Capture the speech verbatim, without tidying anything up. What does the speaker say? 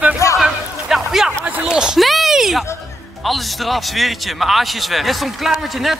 Ja, ja, hij is los. Nee! Ja. Alles is eraf, zweer het je. Mijn aasje is weg. Jij stond klaar met je net.